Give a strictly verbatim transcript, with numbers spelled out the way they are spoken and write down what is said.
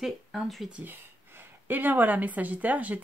Intuitif. Et bien voilà mes Sagittaires, j'étais